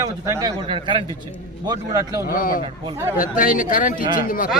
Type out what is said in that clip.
టెంకాయ కొట్టాడు, కరెంట్ ఇచ్చి బోర్డు కూడా అట్లే ఉంది చూడమన్నాడు పోల్. పెద్ద ఆయన కరెంట్ ఇచ్చింది మాకు.